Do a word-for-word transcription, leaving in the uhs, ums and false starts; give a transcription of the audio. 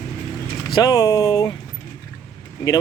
So, ginawa.